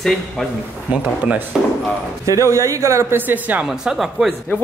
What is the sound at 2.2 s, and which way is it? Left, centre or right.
Speech, right.